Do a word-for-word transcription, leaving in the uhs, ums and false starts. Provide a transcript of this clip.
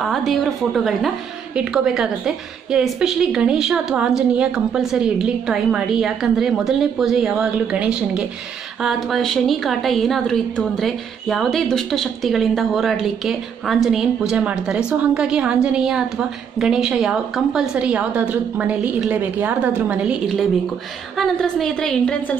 ಆ ದೇವರ ಫೋಟೋಗಳನ್ನ ಇಟ್ಕೋಬೇಕಾಗತ್ತೆ. ಎಸ್ಪೆಷಲಿ ಗಣೇಶ ಅಥವಾ ಆಂಜನೇಯ ಕಂಪಲ್ಸರಿ ಇಡ್ಲಿಕ್ಕೆ ಟ್ರೈ ಮಾಡಿ. ಯಾಕಂದರೆ ಮೊದಲನೇ ಪೂಜೆ ಯಾವಾಗಲೂ ಗಣೇಶನಿಗೆ. ಅಥವಾ ಶನಿ ಕಾಟ ಏನಾದರೂ ಇತ್ತು ಅಂದರೆ ಯಾವುದೇ ದುಷ್ಟ ಶಕ್ತಿಗಳಿಂದ ಹೋರಾಡಲಿಕ್ಕೆ ಆಂಜನೇಯನ ಪೂಜೆ ಮಾಡ್ತಾರೆ. ಸೊ ಹಾಗಾಗಿ ಆಂಜನೇಯ ಅಥವಾ ಗಣೇಶ ಯಾವ ಕಂಪಲ್ಸರಿ ಯಾವುದಾದ್ರೂ ಮನೇಲಿ ಇರಲೇಬೇಕು, ಯಾರ್ದಾದ್ರೂ ಮನೇಲಿ ಇರಲೇಬೇಕು. ಆನಂತರ ಸ್ನೇಹಿತರೆ, ಎಂಟ್ರೆನ್ಸಲ್ಲಿ.